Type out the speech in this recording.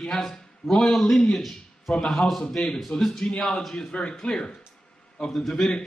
He has royal lineage from the house of David. So this genealogy is very clear of the Davidic.